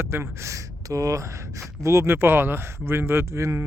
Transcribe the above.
то було б непогано. Він.